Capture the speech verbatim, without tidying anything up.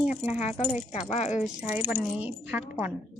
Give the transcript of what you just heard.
ยบนะคะ ก็เลยกะว่าเออใช้วันนี้พักผ่อน